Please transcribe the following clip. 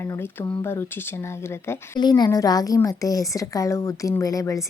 ನೋಡಿ, ತುಂಬ ರುಚಿ ಚೆನ್ನಾಗಿರುತ್ತೆ. ಇಲ್ಲಿ ನಾನು ರಾಗಿ ಮತ್ತು ಹೆಸರು ಕಾಳು, ಉದ್ದಿನ ಬೇಳೆ ಬಳಸಿ.